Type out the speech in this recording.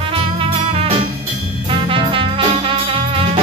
(no speech)